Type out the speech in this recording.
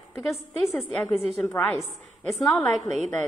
Because this is the acquisition price. It's not likely that